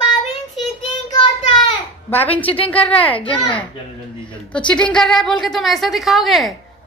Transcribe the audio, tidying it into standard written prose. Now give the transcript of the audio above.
Bobbin cheating करता है। Bobbin cheating कर रहा है गेम में। जल्दी जल्दी। तो चीटिंग कर रहा है बोल के तुम ऐसा दिखाओगे?